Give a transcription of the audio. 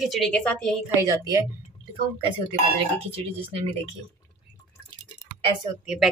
खिचड़ी के साथ यही खाई जाती है। दिखाऊं कैसे होती है बाजरे की खिचड़ी, जिसने नहीं देखी, ऐसे होती है।